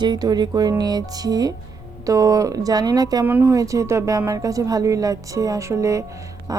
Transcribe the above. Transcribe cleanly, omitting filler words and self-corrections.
তৈরি করে নিয়েছি। তো জানি না কেমন হয়েছে, তবে আমার কাছে ভালোই লাগছে আসলে।